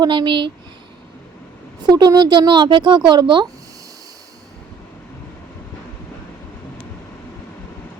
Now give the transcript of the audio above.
আমি ফুটানোর জন্য অপেক্ষা করব।